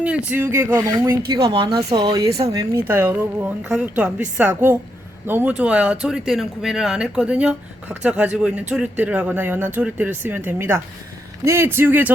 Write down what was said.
지우개가 너무 인기가 많아서 예상 외입니다, 여러분. 가격도 안 비싸고 너무 좋아요. 초리대는 구매를 안 했거든요. 각자 가지고 있는 초리대를 하거나 연한 초리대를 쓰면 됩니다. 네, 지우개.